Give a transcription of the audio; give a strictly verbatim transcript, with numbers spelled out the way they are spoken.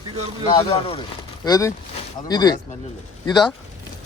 ഏത്? ഇത് ഇതാ.